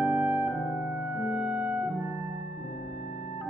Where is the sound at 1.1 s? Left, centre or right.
Right.